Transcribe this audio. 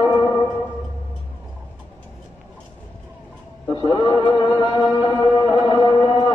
أشهد أن لا إله إلا الله.